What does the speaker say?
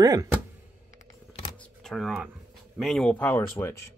In. Let's turn her on. Manual power switch.